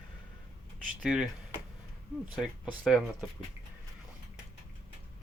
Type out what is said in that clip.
4. Ну, це як постійно топить.